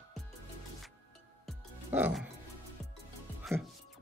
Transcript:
Oh. Huh.